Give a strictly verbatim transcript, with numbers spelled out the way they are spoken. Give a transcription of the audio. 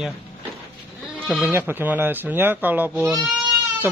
Cemengnya bagaimana hasilnya? Kalaupun